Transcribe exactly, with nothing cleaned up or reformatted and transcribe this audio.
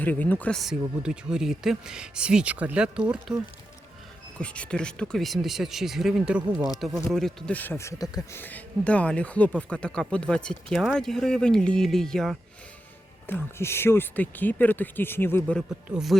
Гривень. Ну, красиво будуть горіти. Свічка для торту. Якось чотири штуки, вісімдесят шість гривень, дороговато. В Аврорі то дешевше таке. Далі хлопавка така по двадцять п'ять гривень, лілія. Так, і ще ось такі піротехнічні вибори,